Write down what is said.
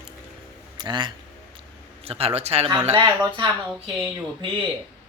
อ่ะ สัมผัสรสชาติละมุนละ คำแรกรสชาติมันโอเคอยู่พี่